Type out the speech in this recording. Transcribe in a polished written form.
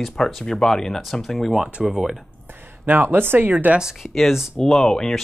Parts of your body, and that's something we want to avoid. Now, let's say your desk is low and you're